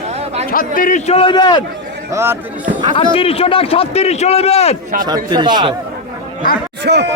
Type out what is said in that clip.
3700 লইবেন, 3800 টাকা, 3700 লইবেন। 3700। 800।